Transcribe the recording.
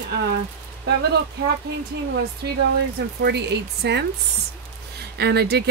That little cat painting was $3.48. And I did get